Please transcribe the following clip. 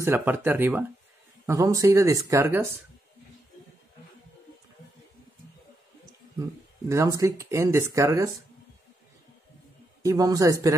De la parte de arriba, nos vamos a ir a descargas. Le damos clic en descargas y vamos a esperar.